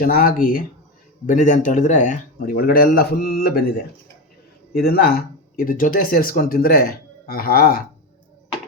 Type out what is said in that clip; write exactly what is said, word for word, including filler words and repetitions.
ಚೆನ್ನಾಗಿ ಬೆಂದಿದೆ ಅಂತ ಹೇಳಿದ್ರೆ ನೋಡಿ, ಒಳಗಡೆ ಎಲ್ಲ ಫುಲ್ ಬೆಂದಿದೆ. ಇದನ್ನು ಇದ್ರ ಜೊತೆ ಸೇರಿಸ್ಕೊಂಡು ತಿಂದರೆ ಆಹಾ.